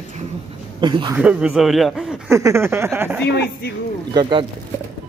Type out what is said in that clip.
Кога го завря? Взимай си го! Как?